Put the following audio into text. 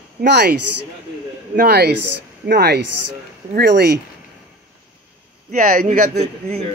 Nice. Nice. Nice. Really. Yeah, and you got the.